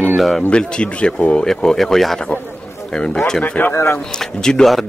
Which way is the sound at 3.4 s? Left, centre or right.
Left.